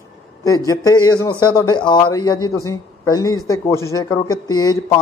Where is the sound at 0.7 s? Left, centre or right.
Centre.